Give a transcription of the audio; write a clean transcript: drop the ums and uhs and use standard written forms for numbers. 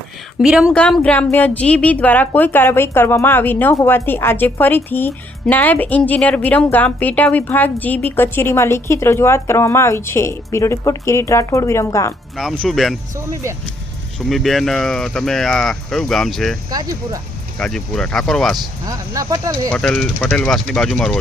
વિરમગામ ગ્રામ્ય જીબી દ્વારા કોઈ કાર્યવાહી કરવામાં આવી ન હોવાથી આજે ફરીથી નાયબ એન્જિનિયર વિરમગામ પેટા વિભાગ જીબી કચેરીમાં લિખિત રજૂઆત કરવામાં આવી છે. Bureau report, Kirit Rathod, Viramgam. નામ શું બેન? સોમીબેન. સુમીબેન, તમે આ કયું ગામ છે? કાજીપુરા. કાજીપુરા, ઠાકોરવાસ? હા, ના, પટેલ હે. પટેલવાસની બાજુમાં રહો.